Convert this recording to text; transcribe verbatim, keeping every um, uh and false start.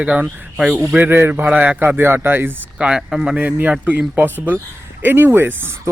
কারণ ভাই উবেরের ভাড়া একা দেওয়াটা ইজ মানে near to impossible. Anyways, তো।